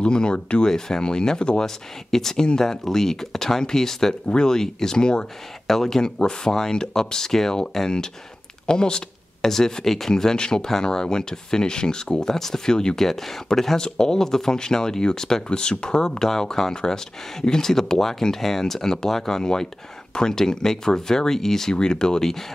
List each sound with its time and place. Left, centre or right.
0.0 s speech: left
5.7 s speech: centre
8.6 s a sound: centre
9.5 s speech: centre